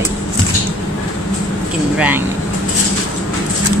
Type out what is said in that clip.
กลิ่นแรง